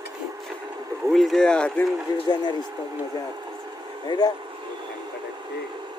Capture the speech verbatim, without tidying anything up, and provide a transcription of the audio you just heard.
भूल गया आदमी गिर जाना रिश्ता मजा आता है ना।